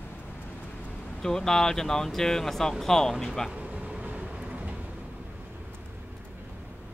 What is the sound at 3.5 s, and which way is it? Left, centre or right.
Vehicle, right.